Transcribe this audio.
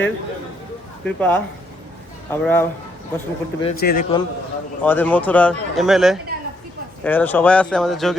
কৃপা আমরা দর্শন করতে পেরেছি। দেখুন আমাদের মথুরার এমএলএ, এখানে সবাই আছে, আমাদের যোগী।